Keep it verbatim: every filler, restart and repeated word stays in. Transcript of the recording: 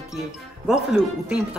Porque, igual eu falei, o tempo tá